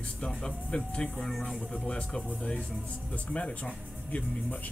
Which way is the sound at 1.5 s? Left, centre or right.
Centre.